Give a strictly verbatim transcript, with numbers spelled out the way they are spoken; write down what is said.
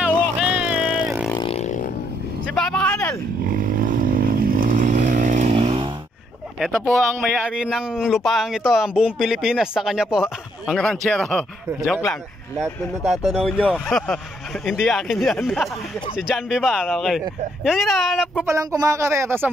Okay! Si Papa Canel! Ito po ang may-ari ng lupaang ito, ang buong Pilipinas sa kanya po, ang ranchero. Joke lang. Lahat na natatanaw nyo. Hindi akin yan. Si John Vivar, okay. Yan hinahanap ko palang kumakarera sa